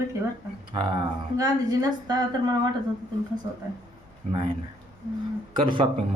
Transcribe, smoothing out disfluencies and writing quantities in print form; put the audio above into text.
भेटली बरं का. हा. गांधीजी नसता तर मला वाटत होतं तुम्ही फसवताय. नाही नाही, कर शॉपिंग.